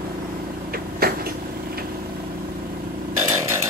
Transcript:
(no speech)